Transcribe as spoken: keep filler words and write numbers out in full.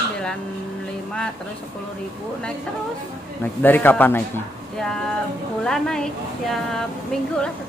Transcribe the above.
Sembilan lima terus sepuluh ribu naik terus. Naik dari kapan naiknya? Ya bulan naik, tiap minggu lah.